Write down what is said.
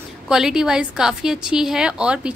Quality wise काफ़ी अच्छी है और पीछे।